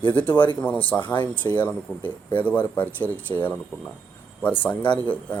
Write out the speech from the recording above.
ఎదుటివారికి మనం సహాయం చేయాలనుకుంటే, పేదవారి పరిచర్య చేయాలనుకున్నా, వారి సంఘానికి.